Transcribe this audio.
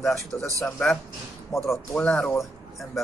Jut az eszembe Madarat Tolnáról, ember.